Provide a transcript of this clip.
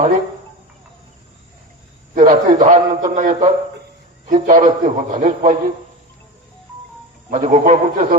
महाडिक ते रात्री 10 नंतर न येतात. हे चार रस्ते झालेच पाहिजे. माझे गोपाळपूरचे.